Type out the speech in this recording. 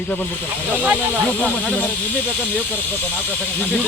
ನಿಮಗೆ ಬೇಕಾದ್ರೆ ನೀವು ಕರೆಸ್ಬೇಕು, ನಾವು ಕರ್ಸಂಗಿಲ್ಲ.